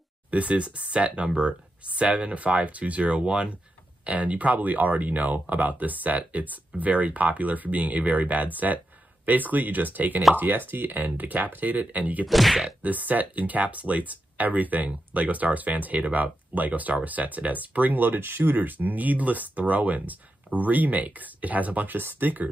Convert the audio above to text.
This is set number 75201, and you probably already know about this set. It's very popular for being a very bad set. Basically, you just take an AT-ST and decapitate it, and you get this set. This set encapsulates everything LEGO Star Wars fans hate about LEGO Star Wars sets. It has spring-loaded shooters, needless throw-ins, remakes. It has a bunch of stickers.